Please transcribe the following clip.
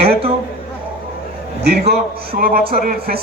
যেহেতু দীর্ঘ 16 বছরের।